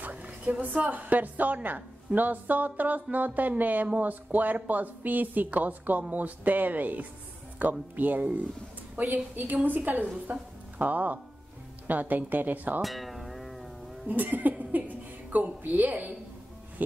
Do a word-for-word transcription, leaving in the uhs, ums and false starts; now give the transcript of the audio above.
¿Qué pasó? Persona, nosotros no tenemos cuerpos físicos como ustedes, con piel. Oye, ¿y qué música les gusta? Oh, ¿no te interesó? ¿Con piel?